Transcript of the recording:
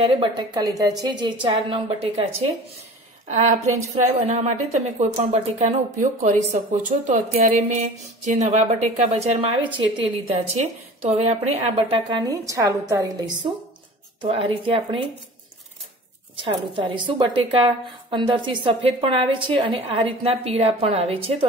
અત્યારે બટેકા લીધા છે, જે 4 નંગ બટેકા છે. આ ફ્રેન્ચ ફ્રાય બનાવવા માટે તમે કોઈ પણ બટેકાનો ઉપયોગ કરી શકો છો. તો અત્યારે મેં જે નવા બટેકા બજારમાં આવે છે તે લીધા છે. તો હવે આપણે આ બટાકાની છાલ ઉતારી લઈશું. તો આ રીતે આપણે છાલ ઉતારીશું. બટેકા અંદરથી સફેદ પણ આવે છે અને આ રીતના પીળા પણ આવે છે. તો